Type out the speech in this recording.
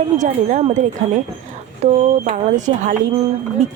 আমি জানি না, আমাদের এখানে তো বাংলাদেশে হালিম।